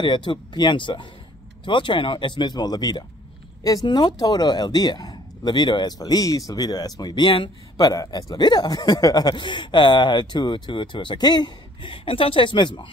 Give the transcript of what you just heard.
Tú piensa, tu entreno es mismo la vida. Es no todo el día. La vida es feliz, la vida es muy bien, pero es la vida. Tú es aquí. Entonces mismo.